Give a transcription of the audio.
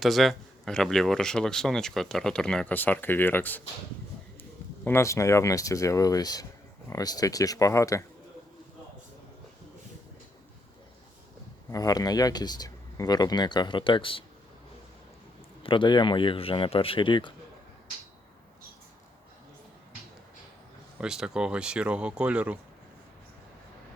МТЗ, граблі Ворошилок Сонечко та роторної косарки Віракс. У нас в наявності з'явились ось такі шпагати. Гарна якість, виробник Агротекс. Продаємо їх вже не перший рік. Ось такого сірого кольору.